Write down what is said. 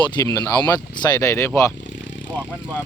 ถิ่มนั่นเอามาใส่ได้เด้พ่อ ของมันบ่